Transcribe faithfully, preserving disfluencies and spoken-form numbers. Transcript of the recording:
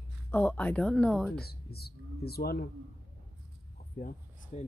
Oh, I don't know. Is, is, is one of them. Stand.